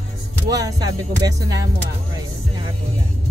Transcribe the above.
Wa, sabi ku, beso na mu, ah, kaya, nakatula.